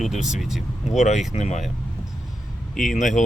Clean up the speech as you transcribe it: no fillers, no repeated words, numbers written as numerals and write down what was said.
Люди в світі. У ворога їх немає. І найголовніше.